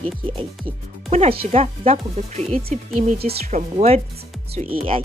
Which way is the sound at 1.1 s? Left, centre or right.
Right.